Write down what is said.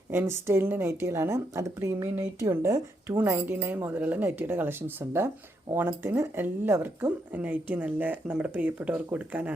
N സ്റ്റൈലിന്റെ നൈറ്റികളാണ്. അത് premium nightie ഉണ്ട്. 299 മുതലുള്ള നൈറ്റിയുടെ കളക്ഷൻസ് ഉണ്ട്. ഓണത്തിന് എല്ലാവർക്കും നൈറ്റി നല്ല നമ്മുടെ പ്രിയപ്പെട്ടവർക്ക് കൊടുക്കാനാണ്.